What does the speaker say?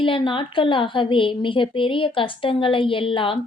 சில நாட்களாகவே மிக பெரிய கஷ்டங்களை எல்லாம்.